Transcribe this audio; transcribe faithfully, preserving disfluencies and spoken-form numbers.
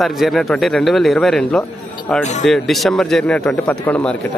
తారీఖు జరిగినటువంటి రెండు వేల ఇరవై రెండులో డిసెంబర్ జరిగినటువంటి పత్తికొండ మార్కెట్.